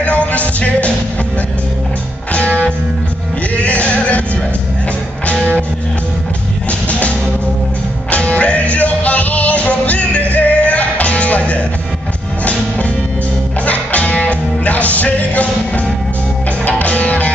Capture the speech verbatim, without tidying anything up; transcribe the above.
On this chair. Yeah, that's right. Raise your arms up in the air, just like that. Now shake 'em.